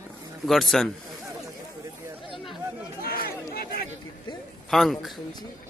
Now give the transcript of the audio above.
Godson, funk.